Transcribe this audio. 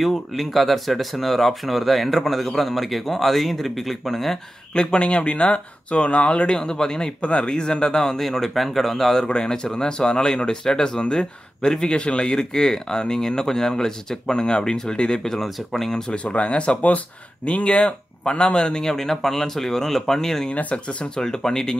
View link Aadhaar ஸ்டேட்டஸ்னு ஒரு option வருதா? Enter பண்ணதுக்கப்புறம் அந்த மாதிரி கேட்கும். அதையும் திருப்பி கிளிக் பண்ணுங்கள். கிளிக் பண்ணீங்க அப்படின்னா, ஸோ நான் ஆல்ரெடி வந்து பார்த்தீங்கன்னா இப்போ தான் ரீசெண்டாக தான் வந்து என்னுடைய பேன் கார்டை வந்து ஆதார் கூட இணைச்சிருந்தேன். ஸோ அதனால் என்னுடைய ஸ்டேட்டஸ் வந்து வெரிஃபிகேஷனில் இருக்குது, நீங்கள் இன்னும் கொஞ்சம் நேரம் கழிச்சு செக் பண்ணுங்கள் அப்படின்னு சொல்லிட்டு இதே பேஜில் வந்து செக் பண்ணுங்கன்னு சொல்லி சொல்கிறாங்க. சப்போஸ் நீங்கள் பண்ணாமல் இருந்தீங்க அப்படின்னா பண்ணலன்னு சொல்லி வரும். இல்லை பண்ணியிருந்தீங்கன்னா சக்ஸஸ்ன்னு சொல்லிட்டு பண்ணிட்டீங்க.